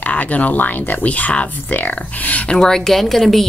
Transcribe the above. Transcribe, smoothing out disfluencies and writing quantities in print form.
Diagonal line that we have there. And we're again going to be